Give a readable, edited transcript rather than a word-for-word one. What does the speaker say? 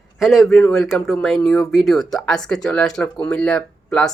Hello everyone, welcome to my new video. তো আজকে চলে আসলাম কুমিল্লা প্লাস।